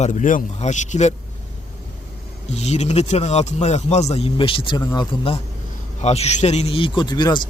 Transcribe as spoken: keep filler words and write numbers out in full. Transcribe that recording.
Var biliyor musun? H ikiler yirmi litrenin altında yakmaz da yirmi beş litrenin altında. H üçler yine iyi kötü biraz.